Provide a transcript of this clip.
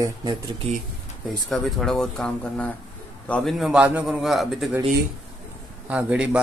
नेत्र की, तो इसका भी थोड़ा बहुत काम करना है। तो अभी मैं बाद में करूँगा, अभी तो घड़ी, हाँ घड़ी।